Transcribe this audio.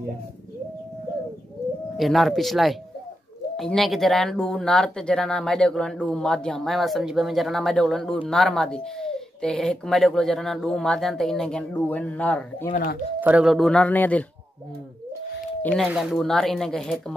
اے نر پچھلا ہے۔ انہیں کے جیڑھا ہن ݙو نر تے جیڑھا نا میݙے کولوں ہن ݙو مادیاں۔ میں سمجھی پیا میں جیڑھا نا میݙے کولوں ہن ݙو نر مادی۔ تے ہک میݙے کولوں جیڑھا نا ݙو مادیاں تے انہیں کے ݙو ہن نر۔ ایویں نا تہاݙے کولوں ݙو نر نہیں عادل؟ انہیں کے ݙو نر، انہیں کے ہک۔